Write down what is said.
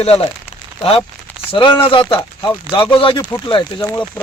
केलेला आहे. तर हा सरळ न जाता हा जागोजागी फुटला आहे, त्याच्यामुळं.